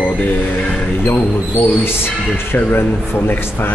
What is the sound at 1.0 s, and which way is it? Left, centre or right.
A man's voice, left.